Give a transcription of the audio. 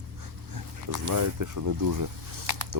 Що знаєте, що не дуже. То